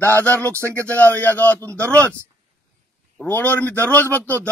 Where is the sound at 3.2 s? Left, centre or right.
Left.